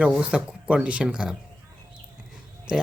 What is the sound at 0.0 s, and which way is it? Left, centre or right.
A man's voice, centre.